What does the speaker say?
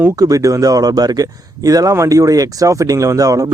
ஊக்கு பெட் வந்து அவைலபிளாக இருக்குது. இதெல்லாம் வண்டியோடைய எக்ஸ்ட்ரா ஃபிட்டிங்கில் வந்து அவைலபிளாக.